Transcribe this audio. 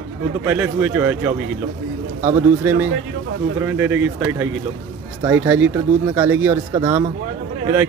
दूध पहले सुए चो है 24 किलो। अब दूसरे में? दूसरे में दे देगी 27-28 किलो। 27-28 लीटर दूध निकालेगी। और इसका दाम? ਇਹਦਾ।